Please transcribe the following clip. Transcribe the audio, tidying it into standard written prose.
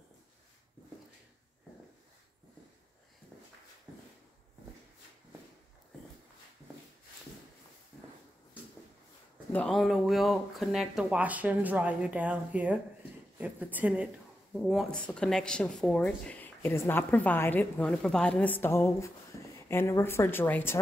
The owner will connect the washer and dryer down here if the tenant wants a connection for it. It is not provided. We're only providing a stove and a refrigerator.